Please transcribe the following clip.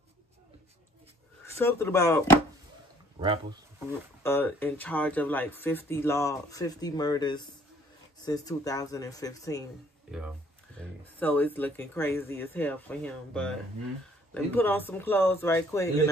Something about rappers in charge of like 50 murders since 2015. Yeah. So it's looking crazy as hell for him. But let me put on some clothes right quick.